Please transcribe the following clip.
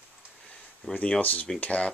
Everything else has been capped.